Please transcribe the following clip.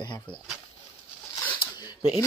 Have for that. But